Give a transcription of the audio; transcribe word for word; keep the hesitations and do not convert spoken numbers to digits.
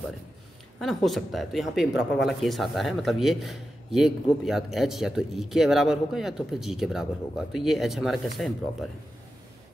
है, है ना, हो सकता है। तो यहाँ पे इम्प्रॉपर वाला केस आता है, मतलब ये ये ग्रुप या तो एच या तो ई के बराबर होगा या तो फिर जी के बराबर होगा। तो ये एच हमारा कैसा है, इम्प्रॉपर है।